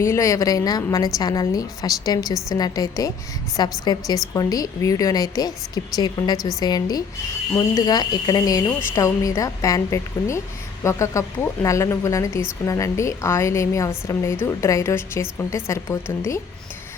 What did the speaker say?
మీలో ఎవరైనా మన ఛానల్ని ఫస్ట్ టైం చూస్తున్నట్టయితే సబ్స్క్రైబ్ చేసుకోండి. వీడియోనైతే స్కిప్ చేయకుండా చూసేయండి. ముందుగా ఇక్కడ నేను స్టవ్ మీద ప్యాన్ పెట్టుకుని ఒక కప్పు నల్ల నువ్వులను తీసుకున్నానండి. ఆయిల్ ఏమీ అవసరం లేదు, డ్రై రోస్ట్ చేసుకుంటే సరిపోతుంది.